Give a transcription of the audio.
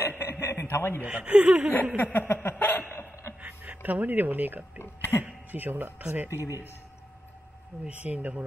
たまにでよかった。たまにでもねえかっていう。師匠ほら、タレ。ピキピです。美味しいんだ、ほら。